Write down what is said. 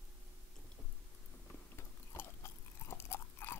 (no speech)